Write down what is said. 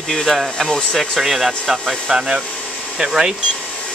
Do the MO6 or any of that stuff I found out. Hit right.